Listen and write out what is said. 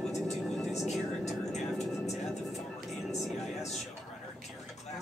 What to do with his character after the death of former NCIS showrunner Gary Glassman.